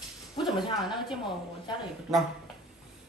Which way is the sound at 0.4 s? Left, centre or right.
Centre.